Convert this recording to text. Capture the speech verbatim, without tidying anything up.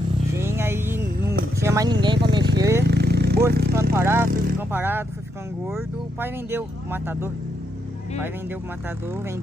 Tinha aí, não tinha mais ninguém pra mexer. O boi foi ficando parado, foi ficando parado, foi ficando gordo. O pai vendeu o matador. O pai vendeu o matador, vendeu.